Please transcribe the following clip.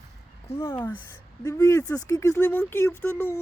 Клас! Дивіться, скільки слимаків втонуло.